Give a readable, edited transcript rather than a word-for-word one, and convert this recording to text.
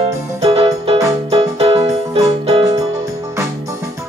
(no speech)